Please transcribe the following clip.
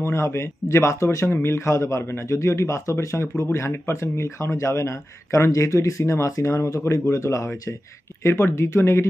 মনে হবে যে বাস্তবের সঙ্গে মিল খাওয়াতে পারবে না। যদিও এটি বাস্তবের সঙ্গে পুরোপুরি 100% মিল খাওয়ানো যাবে না, কারণ যেহেতু এটি সিনেমার মতো করেই গড়ে তোলা হয়েছে। এরপর দ্বিতীয় নেগেটিভ।